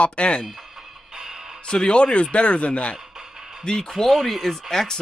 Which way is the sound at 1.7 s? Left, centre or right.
Left.